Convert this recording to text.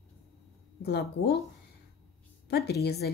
Глагол подрезали.